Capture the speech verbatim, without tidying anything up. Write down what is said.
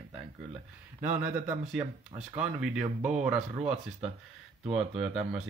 Tän kyllä. Nämä on näitä tämmösiä Scanvideo Boras Ruotsista tuotuja tämmöisiä.